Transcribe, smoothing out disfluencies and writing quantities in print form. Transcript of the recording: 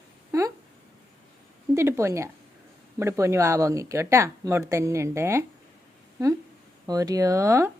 എന്തിട്ട് പൊഞ്ഞ ഇവിടെ പൊഞ്ഞു വാ പൊങ്ങിക്കോട്ടാ, നമ്മോട് തന്നെ ഉണ്ടേ. ഓറിയോ.